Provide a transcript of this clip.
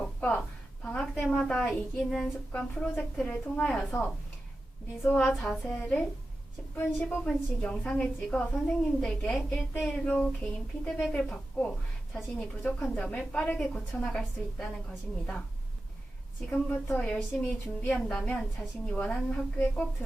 것과 방학 때마다 이기는 습관 프로젝트를 통하여서 미소와 자세를 10분, 15분씩 영상을 찍어 선생님들께 1대1로 개인 피드백을 받고 자신이 부족한 점을 빠르게 고쳐나갈 수 있다는 것입니다. 지금부터 열심히 준비한다면 자신이 원하는 학교에 꼭